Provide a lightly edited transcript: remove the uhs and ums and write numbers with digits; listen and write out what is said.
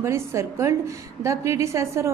Is circled. The predecessor.